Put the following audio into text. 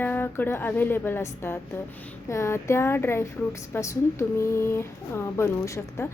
आपल्याकडं अवेलेबल असतात त्या ड्रायफ्रूट्सपासून तुम्ही बनवू शकता.